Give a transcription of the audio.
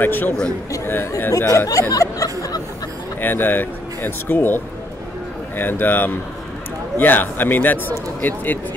My children and school, and yeah, I mean that's it.